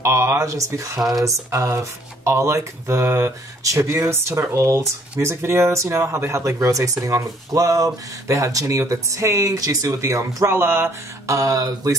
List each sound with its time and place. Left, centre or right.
0.0 s speech: right
11.2 s speech: right